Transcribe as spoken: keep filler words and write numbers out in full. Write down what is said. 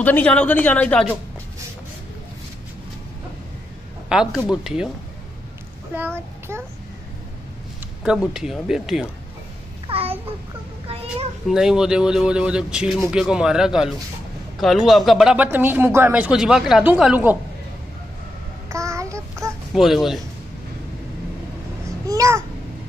उधर नहीं जाना, उधर नहीं जाना, इधर आ जाओ। आप कब उठी हो? कब उठी हो? अभी उठी हो? नहीं, वो दे वो दे वो दे वो दे, छील मुके को मार रहा कालू। कालू आपका बड़ा बदतमीज मुक्का है, मैं इसको जिबा करा दूं कालू को? कालू को वो दे वो दे। नो।